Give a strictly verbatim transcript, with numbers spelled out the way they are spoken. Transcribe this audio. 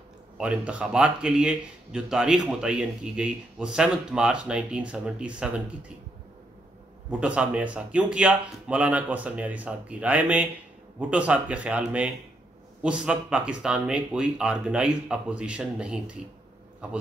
और इंतखाबात के लिए जो तारीख़ मुतय्यन की गई, वो seventh March nineteen seventy seven की थी। भुट्टो साहब ने ऐसा क्यों किया? मौलाना कौसर नियाज़ी साहब की राय में, भुट्टो साहब के ख़याल में उस वक्त पाकिस्तान में कोई ऑर्गेनाइज्ड अपोजिशन नहीं थी।